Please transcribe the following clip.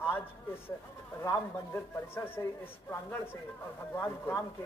आज इस राम मंदिर परिसर से, इस प्रांगण से और भगवान राम के।